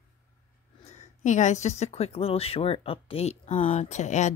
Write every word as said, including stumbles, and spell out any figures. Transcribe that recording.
Hey guys, just a quick little short update uh, to add.